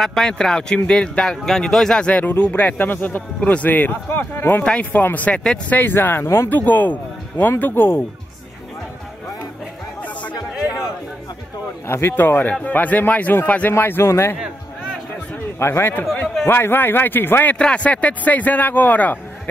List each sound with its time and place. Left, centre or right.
0.0 s speech: centre
5.7 s speech: left
6.2 s speech: left
6.5 s speech: left
11.9 s a man's voice: left
15.6 s a man's voice: left
17.6 s speech: centre